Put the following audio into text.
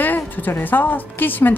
조절해서 끼시면.